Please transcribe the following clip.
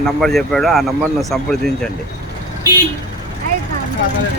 Number చెప్పాడు, ఆ నంబర్ను సంప్రదించండి.